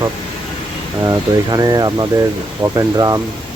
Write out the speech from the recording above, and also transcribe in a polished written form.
তো এখানে আপনাদের ওপেন ড্রাম।